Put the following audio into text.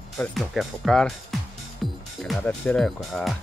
Parece que não quer focar. Se calhar deve ser a...